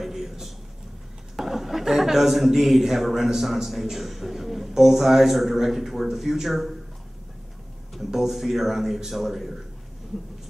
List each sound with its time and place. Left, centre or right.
0.0 s a sound: centre
1.3 s a man's voice: centre
7.9 s speech: centre